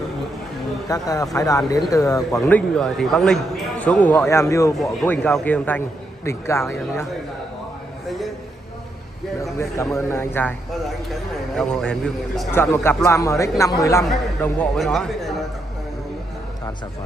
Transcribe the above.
Các phái đoàn đến từ Quảng Ninh rồi thì Bắc Ninh xuống ủng hộ em yêu bộ cấu hình cao kia âm thanh đỉnh cao anh em nhé. Nữa không biết cảm ơn anh Dài đã ủng hộ Hiền View. Chọn một cặp loa MRX 515 đồng bộ với nó. Toàn sản phẩm.